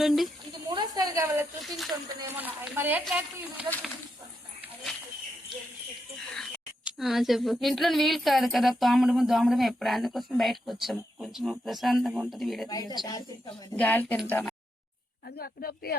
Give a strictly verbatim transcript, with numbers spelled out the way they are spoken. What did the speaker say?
అండి. ఇది మూడోసారి కావాలి చూపించుంటుందేమో నా- మరి ఎట్లా ఈ వీడియో చూపించుకుంటాం. ఆ, చెప్పు. ఇంట్లో వీలు కాదు కదా తోమడము దోమడము ఎప్పుడు, అందుకోసం బయటకు వచ్చాము. కొంచెం ప్రశాంతంగా ఉంటుంది, వీడియో తీయొచ్చు, గాలి తింటాము. అది అక్కడ ఒకటి.